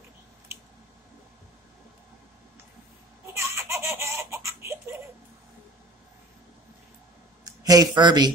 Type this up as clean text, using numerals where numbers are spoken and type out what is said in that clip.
Hey Furby,